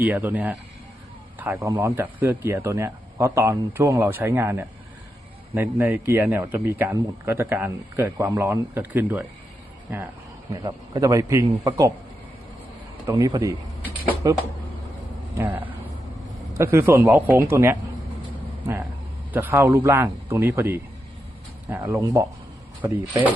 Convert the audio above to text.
กียร์ตัวเนี้ยฮะ ถ่ายความร้อนจากเสื้อเกียร์ตัวเนี้ย เพราะตอนช่วงเราใช้งานเนี่ย ในเกียร์เนี่ยจะมีการหมุนก็จะการเกิดความร้อนเกิดขึ้นด้วย เนี่ยครับ ก็จะไปพิงประกบ ตรงนี้พอดี ปึ๊บ ก็คือส่วนเว้าโค้งตรงเนี้ย จะเข้ารูปร่างตรงนี้พอดี ลงเบาะพอดีเป๊ะ